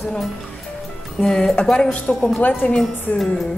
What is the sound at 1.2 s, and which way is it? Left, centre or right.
Music, centre.